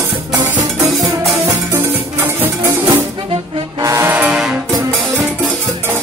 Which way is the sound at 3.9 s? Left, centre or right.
Right.